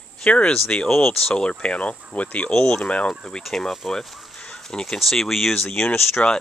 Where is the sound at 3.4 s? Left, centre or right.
Centre.